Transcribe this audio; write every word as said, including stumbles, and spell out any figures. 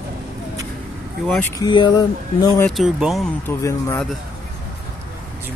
Eu acho que ela não é turbão, não tô vendo nada de